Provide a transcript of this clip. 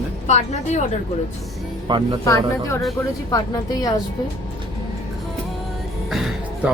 পাটনাতেই order করেছি। পাটনাতে। পাটনাতে order করেছি, পাটনাতেই আসবে। তো।